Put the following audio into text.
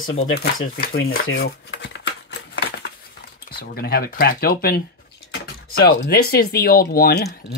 Differences between the two. So we're going to have it cracked open. So this is the old one.